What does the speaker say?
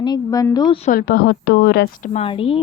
ಮನೆಗೆ ಬಂದು ಸ್ವಲ್ಪ ಹೊತ್ತು ರೆಸ್ಟ್ ಮಾಡಿ.